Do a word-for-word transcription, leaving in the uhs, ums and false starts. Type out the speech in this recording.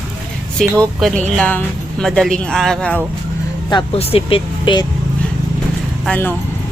Si Hope kaninang madaling araw. Tapos si Pitpit, ano,